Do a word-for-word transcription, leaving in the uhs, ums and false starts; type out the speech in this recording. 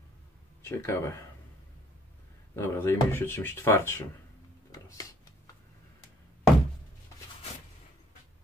Ciekawe. Dobra, zajmiemy się czymś twardszym teraz.